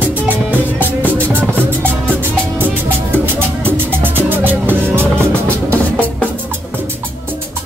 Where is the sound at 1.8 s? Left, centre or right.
Right.